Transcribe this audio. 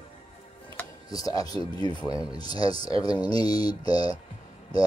Just an absolutely beautiful image. It has everything you need. The